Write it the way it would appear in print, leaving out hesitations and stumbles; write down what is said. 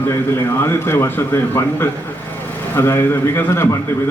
പഞ്ചായത്തിലെ ആദ്യത്തെ വർഷത്തെ ഫണ്ട്, അതായത് വികസന ഫണ്ട്.